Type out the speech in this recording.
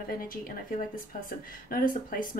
Of energy, and I feel like this person, notice the placement.